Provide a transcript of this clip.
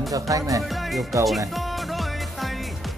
Cho khách này, yêu cầu này.